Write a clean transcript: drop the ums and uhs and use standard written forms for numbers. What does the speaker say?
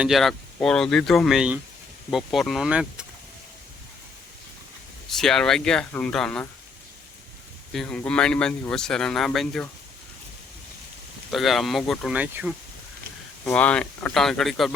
જરાક પોરો દીધો મેં બપોરનો ને 4 વાગ્યા રૂંઢાના. હું ગમાણી બાંધી, વસેરા ના બાંધ્યો, તગારા મગોટું નાખ્યું. વા અટાણ ઘડીક.